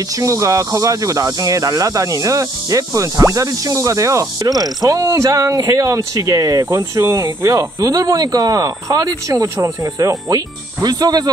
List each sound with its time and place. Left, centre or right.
0.2 s speech: right